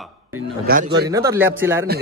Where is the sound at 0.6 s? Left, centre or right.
Right.